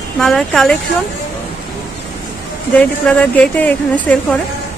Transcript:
মালার collection genetic প্লাজার গেটে এখানে সেল করে।